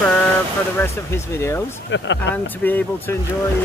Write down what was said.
For the rest of his videos and to be able to enjoy.